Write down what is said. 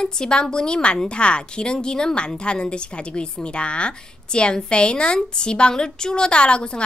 지방분이 많다, 기름기는 많다는 뜻이 가지고 있습니다. 减肥는 지방을 줄여다라고.